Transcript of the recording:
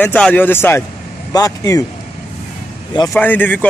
Enter the other side, back hill. You are finding difficult.